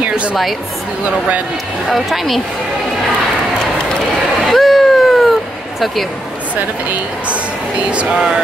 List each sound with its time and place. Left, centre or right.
0.1 s music: right
1.9 s speech: centre
4.5 s a sound: centre
6.5 s a woman's voice: right